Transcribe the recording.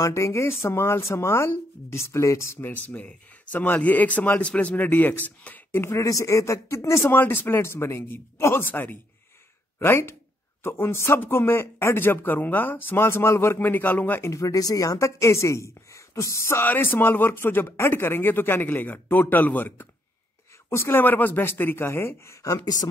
बांटेंगे small small displacements में। Small, ये एक स्मॉल डिस्प्लेसमेंट है dx, infinity से ए तक कितने स्मॉल डिस्प्लेसमेंट्स बनेंगी, बहुत सारी, राइट। तो उन सबको मैं ऐड जब करूंगा, small small work में निकालूंगा इंफिनिटी से यहां तक ऐसे ही, तो सारे स्मॉल वर्क को जब ऐड करेंगे तो क्या निकलेगा, टोटल वर्क। उसके लिए हमारे पास बेस्ट तरीका है, हम इस।